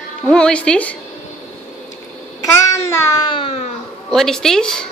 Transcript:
What is this? Come on. What is this?